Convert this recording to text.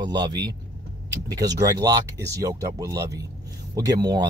With Lovie, because Greg Locke is yoked up with Lovie. We'll get more on.